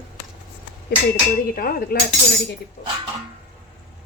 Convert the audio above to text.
இப்போ இது கொதிக்கிட்டோம். அதுக்குள்ளே அரிசி வடிகட்டிப்போம்.